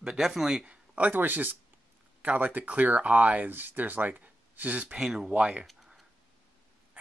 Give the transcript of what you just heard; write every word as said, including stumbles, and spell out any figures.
But definitely, I like the way she's got like the clear eyes. There's like, she's just painted white.